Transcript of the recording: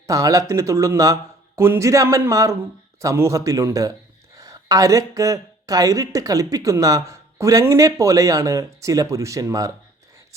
താളത്തിന് തുള്ളുന്ന കുഞ്ചിരാമന്മാരും സമൂഹത്തിലുണ്ട്. അരക്ക് കയറിട്ട് കളിപ്പിക്കുന്ന കുരങ്ങിനെ പോലെയാണ് ചില പുരുഷന്മാർ.